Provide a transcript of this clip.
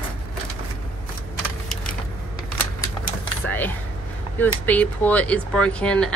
Let's say USB port is broken.